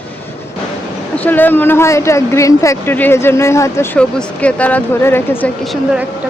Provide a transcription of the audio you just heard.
আসলে মনে হয় এটা গ্রিন ফ্যাক্টরি, এজন্যই হয়তো সবুজকে তারা ধরে রেখেছে। কি সুন্দর একটা।